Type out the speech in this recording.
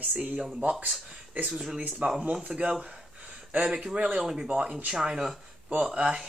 On the box. This was released about a month ago. It can really only be bought in China, but